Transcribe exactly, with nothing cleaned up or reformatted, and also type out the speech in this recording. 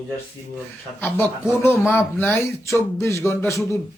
আব্বা কোনো মাপ নাই, চব্বিশ ঘন্টা শুধু।